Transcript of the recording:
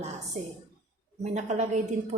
Klase. May nakalagay din po.